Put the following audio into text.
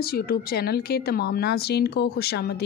YouTube channel के तमाम नाजरीन को खुशामदीद।